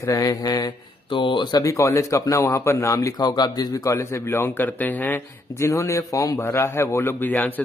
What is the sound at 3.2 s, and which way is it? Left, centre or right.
Speech, left.